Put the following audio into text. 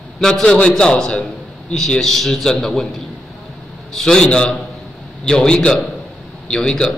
那这会造成一些失真的问题。所以呢，有一个。